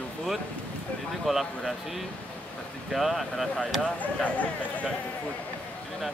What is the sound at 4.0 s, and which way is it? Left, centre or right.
Speech, left.